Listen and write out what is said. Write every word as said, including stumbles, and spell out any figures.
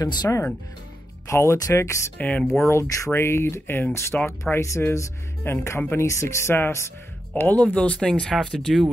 Concern. Politics and world trade and stock prices and company success, all of those things have to do